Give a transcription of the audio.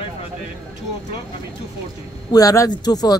At 2 o'clock, I mean 2:40. We arrived at 2:40.